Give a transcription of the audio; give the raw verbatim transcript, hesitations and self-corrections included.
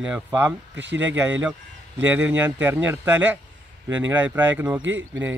Farm കൃഷിയിലേക്കായാലും ഇതിലേതെങ്കിലും ഞാൻ തിരഞ്ഞെടുത്താൽ പിന്നെ നിങ്ങളുടെ അഭിപ്രായമൊക്കെ നോക്കി പിന്നെ.